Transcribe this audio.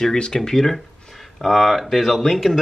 Series computer. There's a link in the